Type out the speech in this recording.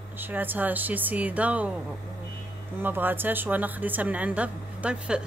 شراتها شي سيده وما بغاتهاش، وأنا خديتها من عندها في ظرف.